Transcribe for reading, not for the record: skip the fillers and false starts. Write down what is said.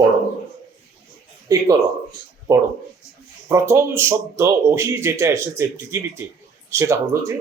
পড়ো, ইকরা, পড়ো। প্রথম শব্দ ওহী যেটা এসেছে পৃথিবীতে সেটা হলো যে।